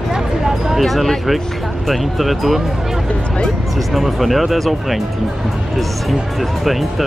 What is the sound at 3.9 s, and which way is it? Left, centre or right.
Speech, centre.